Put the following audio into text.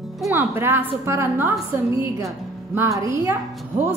Um abraço para nossa amiga Maria.